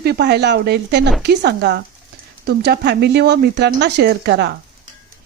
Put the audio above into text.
पाहायला आवडेल ते नक्की सांगा. तुमच्या फॅमिली व मित्रांना शेअर करा.